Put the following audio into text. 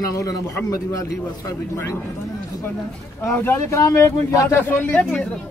मौलाना मुहम्मद व आलिहि व अस्हाबिhi अजमईन। कराम एक मिनट याद सुन लीजिए।